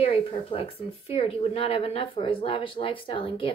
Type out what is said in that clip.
Very perplexed and feared he would not have enough for his lavish lifestyle and gifts.